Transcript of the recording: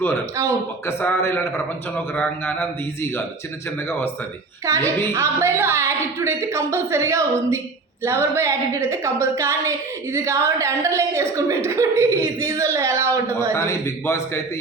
అవును. ఒక్కసారి ఇలాంటి ప్రపంచంలోకి రాగానే అంత ఈజీ కాదు, చిన్న చిన్నగా వస్తది. కానీ ఆ అబ్బాయిలో ఆ యాటిట్యూడ్ అయితే కంపల్సరీగా ఉంది. Lover boy attitude అయితే కంపల్సరీ. కానీ ఇది కావాలంటే అండర్లైన్ చేసుకుని పెట్టుకోండి, ఈ సీజన్ లో ఎలా ఉంటుందో అని. మొత్తానికి బిగ్ బాస్ కి అయితే.